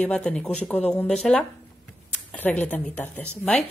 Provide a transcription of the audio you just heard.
Baten ikusiko dugun bezala, regleten bitartez, bai?